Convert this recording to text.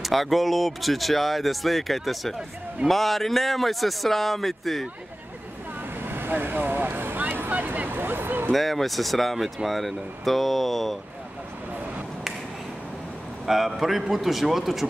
A golubčići, ajde, slikajte se. Mari, nemoj se sramiti. Nemoj se sramit, Marine, to. Prvi put u životu ću